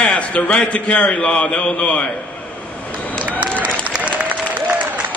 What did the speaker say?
Passed the right to carry law in Illinois.